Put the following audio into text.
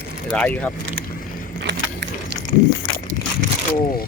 หลายอยู่ครับ โอ้